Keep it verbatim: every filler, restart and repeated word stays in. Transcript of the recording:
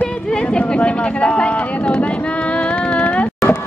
ページでチェックしてみてください。ありがとうございます。